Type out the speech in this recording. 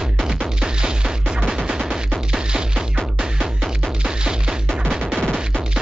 (no speech)